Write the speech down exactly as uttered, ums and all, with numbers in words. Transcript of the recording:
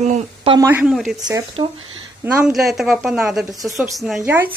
По моему рецепту. Нам для этого понадобится, собственно, яйца.